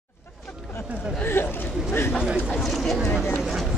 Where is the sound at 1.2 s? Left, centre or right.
Left.